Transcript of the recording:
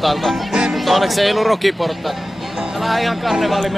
Mutta onneksi ei ollut rokiportaat. Täällä on ihan karnevaali.